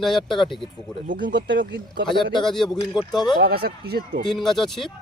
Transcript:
1000 টাকা টিকিট পুকুরে। বুকিং করতে হবে কি কত? 1000 টাকা দিয়ে বুকিং করতে হবে। গাছা কিসের তো? 3 গাছা ছিপ।